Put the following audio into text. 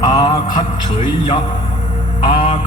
Āgaccheyya.